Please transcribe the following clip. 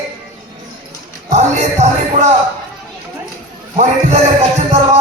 తల్లి తండ్రి కూడా మన ఇంటి దగ్గరికి వచ్చిన తర్వాత.